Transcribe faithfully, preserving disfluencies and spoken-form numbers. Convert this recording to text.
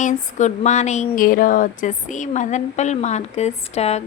Friends, good morning. ఈరోజు వచ్చేసి Madanapalle market stock.